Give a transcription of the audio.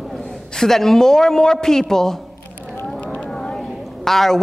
so that more and more people are